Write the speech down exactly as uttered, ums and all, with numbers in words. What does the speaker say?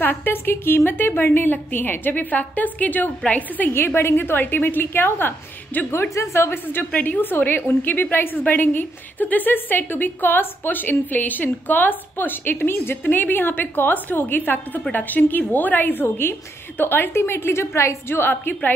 Factors की कीमतें बढ़ने लगती हैं। जब ये फैक्टर्स के जो प्राइसेस है ये बढ़ेंगे तो अल्टीमेटली क्या होगा, जो goods and services जो प्रोड्यूस हो रहे हैं उनकी भी प्राइसेस बढ़ेंगी। तो this is said to be cost push inflation. Cost push it means जितने भी यहाँ पे कॉस्ट होगी factors of production की वो राइज होगी, तो अल्टीमेटली जो प्राइस जो आपकी प्राइस।